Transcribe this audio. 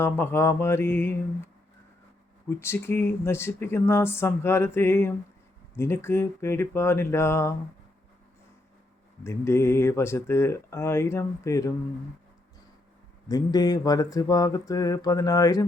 മഹാമാരിയെയും ഉച്ചയ്ക്ക് നശിപ്പിക്കുന്ന സംഹാരത്തെയും നിനക്ക് പേടിപ്പാനില്ല. നിന്റെ വശത്ത് 1000 പേരും നിന്റെ വലത്ത് ഭാഗത്ത് 10,000.